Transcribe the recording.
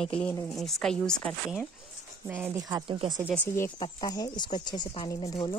के लिए इसका यूज़ करते हैं। मैं दिखाती हूँ कैसे। जैसे ये एक पत्ता है, इसको अच्छे से पानी में धो लो।